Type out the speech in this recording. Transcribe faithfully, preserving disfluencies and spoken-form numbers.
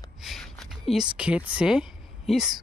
इस खेत से इस।